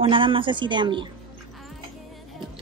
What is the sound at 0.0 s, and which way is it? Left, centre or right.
A woman's voice, right.